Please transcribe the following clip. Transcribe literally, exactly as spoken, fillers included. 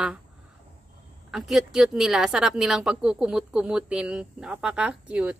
Ang cute-cute nila. Sarap nilang pagkukumut-kumutin. Napaka-cute.